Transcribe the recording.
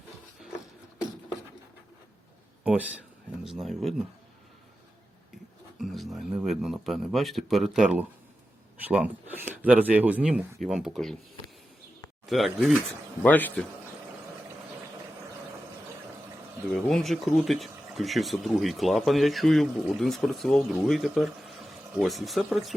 Ось, я не знаю, видно? Не знаю, не видно, напевне. Бачите, перетерло шланг. Зараз я його зніму і вам покажу. Так, дивіться, бачите? Двигун вже крутить. Включився другий клапан, я чую, бо один спрацював, другий тепер. Ось, і все працює.